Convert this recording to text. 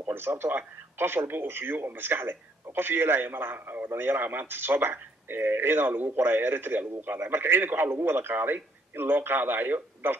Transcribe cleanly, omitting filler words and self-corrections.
Noqon, sababtoo ah qof walba oo fiyo oo maskax leh oo qof yeelaya malaha oo dhalinyaraha maanta soo bax, ciidana lagu qorayo, Eritrea lagu qaadayo. Marka ciidanka waxaa lagu wada qaaday in loo qaadayo dalka.